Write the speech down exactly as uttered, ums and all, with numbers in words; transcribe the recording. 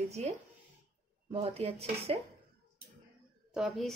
लीजिए बहुत ही अच्छे से। तो अभी।